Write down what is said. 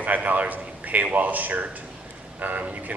$5 the paywall shirt. You can